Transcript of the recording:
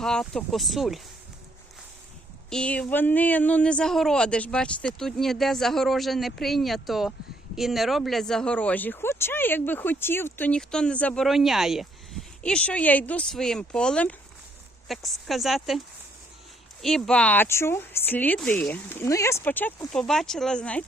Багато косуль. І вони, ну, не загородиш, бачите, тут ніде загорожі не прийнято і не роблять загорожі. Хоча, якби хотів, то ніхто не забороняє. І що я йду своїм полем, так сказати, і бачу сліди. Ну, я спочатку побачила, знаєте,